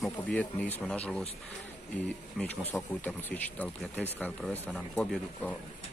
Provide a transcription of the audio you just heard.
Pobijediti, nismo nažalost, i mi ćemo svaku utakmicu ići, da li prijateljska ili prvenstvena, na pobjedu.